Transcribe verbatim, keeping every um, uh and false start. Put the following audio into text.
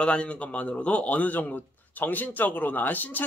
다니는 것만으로도 어느 정도 정신적으로나 신체.